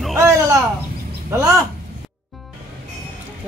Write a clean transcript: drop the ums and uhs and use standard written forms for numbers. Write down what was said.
এই লালা, লালা।